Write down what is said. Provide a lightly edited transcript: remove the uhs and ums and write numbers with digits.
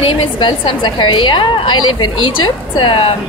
Name is Balsam Zakaria. I live in Egypt.